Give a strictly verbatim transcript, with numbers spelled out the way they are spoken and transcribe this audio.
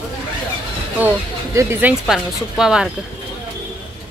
ஓ, இது டிசைன்ஸ் பாருங்கள், சூப்பராக இருக்குது.